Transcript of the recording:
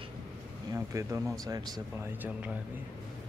यहाँ पे दोनों साइड से पढ़ाई चल रहा है अभी।